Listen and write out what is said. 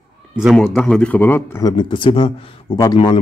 زي ما وضحنا دي خبرات إحنا بنكتسبها وبعض المعلومات.